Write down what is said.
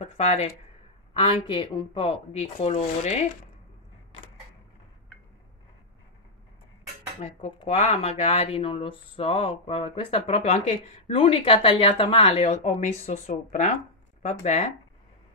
Per fare anche un po' di colore. Ecco qua, magari non lo so, questa è proprio anche l'unica tagliata male ho messo sopra, vabbè.